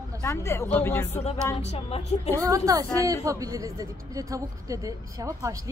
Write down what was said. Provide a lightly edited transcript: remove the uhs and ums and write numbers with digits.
Ben de olabilirdim. Olmazsa da ben akşam markette Onu hatta şey yapabiliriz dedik. Bir de tavuk dedi şey yapıp haşlayıp.